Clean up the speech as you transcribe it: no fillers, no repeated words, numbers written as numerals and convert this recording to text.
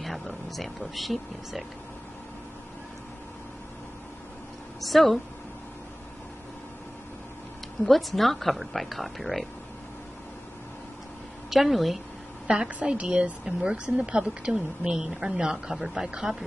Have an example of sheet music. So, what's not covered by copyright? Generally, facts, ideas, and works in the public domain are not covered by copyright.